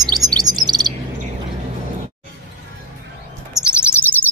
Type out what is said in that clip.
(no speech)